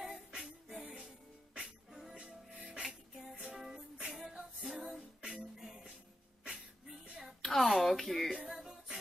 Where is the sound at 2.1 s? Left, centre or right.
Right.